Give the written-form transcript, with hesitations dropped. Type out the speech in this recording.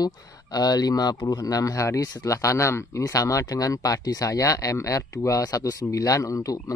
56 hari setelah tanam. Ini sama dengan padi saya MR219 untuk.